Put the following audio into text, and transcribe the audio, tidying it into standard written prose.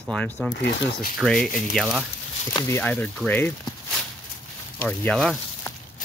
Limestone pieces is gray and yellow. It can be either gray or yellow.